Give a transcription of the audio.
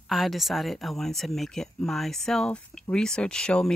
I decided I wanted to make it myself. Research showed me